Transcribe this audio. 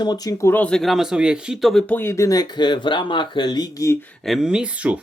Odcinku rozegramy sobie hitowy pojedynek w ramach Ligi Mistrzów.